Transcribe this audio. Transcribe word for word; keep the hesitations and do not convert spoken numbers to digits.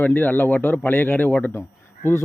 வண்டி நல்லா ஓட்டுவார். பழைய காரே ஓட்டட்டும். புதுசு.